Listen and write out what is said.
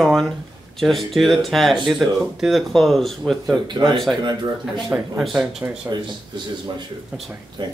Going. Just do the tag, do the close with the website. Can I direct my shoot, I'm sorry. Please? This is my shoot. I'm sorry. Thank